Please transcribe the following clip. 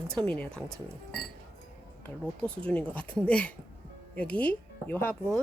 당첨이네요, 당첨이. 로또 수준인 것 같은데 여기 요 화분.